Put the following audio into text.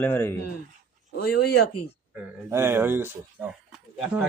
ওই ওই একই। হ্যাঁ, হয়ে গেছে। নাও। একটা।